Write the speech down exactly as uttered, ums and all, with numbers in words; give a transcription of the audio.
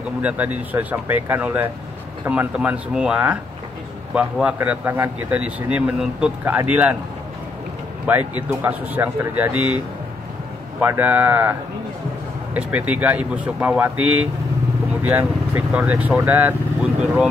Kemudian tadi sudah disampaikan oleh teman-teman semua bahwa kedatangan kita di sini menuntut keadilan, baik itu kasus yang terjadi pada S P tiga Ibu Sukmawati, kemudian Victor Rexodat, Guntur Romli.